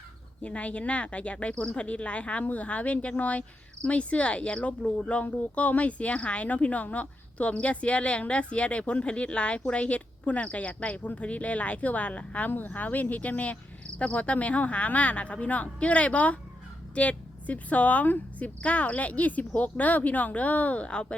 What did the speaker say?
เห็นไหนเห็นหน้าก็อยากได้ผลผลิตหลายหามือหาเว้นจักหน่อย ไม่เชื่ออย่าลบหลู่ลองดูก็ไม่เสียหายเนาะพี่น้องเนาะถ่วมอย่าเสียแรงอย่าเสียได้ผลผลิตหลายผู้ใดเฮ็ดผู้นั้นก็อยากได้ผลผลิตหลายๆคือว่าล่ะหามือหาเว้นเฮ็ดจังแน่แต่พอตาแม่เฮาหามานะคะพี่น้องจื้อได้บ่7 12 19และ26เด้อพี่น้องเด้อเอาไป